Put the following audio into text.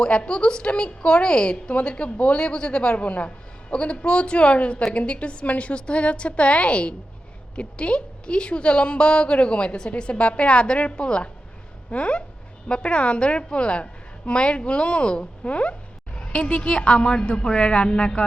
এত দুষ্টামি করে তোমাদেরকে বলে বোঝাতে পারবো না। ও কিন্তু প্রচুর অসুস্থ, কিন্তু একটু মানে সুস্থ হয়ে যাচ্ছে। তাই কিট্টি কি সোজা লম্বা করে ঘুমাইতেছে। এটা হচ্ছে বাপের আদরের পোলা। হুম, বাপের আদরের পোলা, মায়ের গুলোমুলো। হুম। এদিকে আমার দুপুরে রান্না।